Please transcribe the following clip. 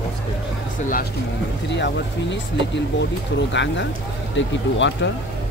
It's the last moment. 3 hour finish, little body throw Ganga, take it water.